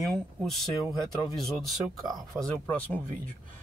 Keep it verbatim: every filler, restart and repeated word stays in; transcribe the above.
O seu retrovisor do seu carro. Fazer o próximo vídeo.